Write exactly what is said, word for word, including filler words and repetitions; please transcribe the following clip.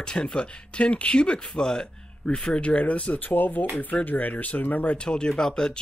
ten foot, ten cubic foot refrigerator. This is a twelve volt refrigerator. So remember I told you about that.